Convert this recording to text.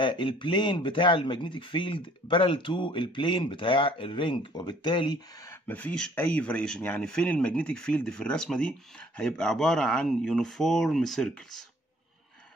ال plane بتاع ال magnetic field parallel to ال plane بتاع ال ring، وبالتالي مفيش اي variation. يعني فين ال magnetic field في الرسمة دي؟ هيبقى عبارة عن uniform circles.